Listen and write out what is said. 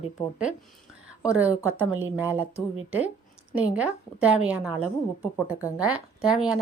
போட்டு ஒரு கொத்தமல்லி மேலே தூவிட்டு நீங்கள் தேவையான அளவு உப்பு போட்டுக்கோங்க. தேவையான.